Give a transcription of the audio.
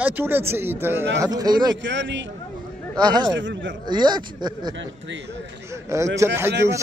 ولاد سعيد هاد الخيرات. كاني في البقر. ياك؟ انت الحي.